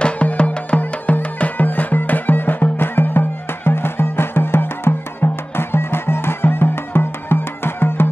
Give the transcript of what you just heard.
(no speech)